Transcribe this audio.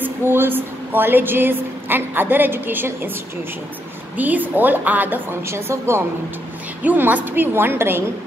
Schools, colleges and other education institutions. These all are the functions of government. You must be wondering.